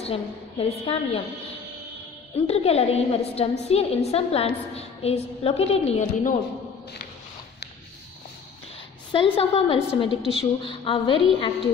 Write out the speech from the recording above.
That is cambium. Intercalary meristem seen in some plants is located near the node. Cells of a meristematic tissue are very active.